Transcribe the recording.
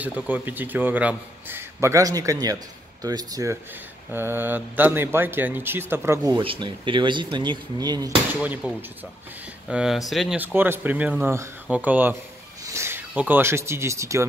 Около 5 килограмм. Багажника нет. То есть данные байки, они чисто прогулочные. Перевозить на них ничего не получится. Средняя скорость примерно около 60 км.